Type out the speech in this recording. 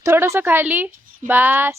थोडस खाली, बास.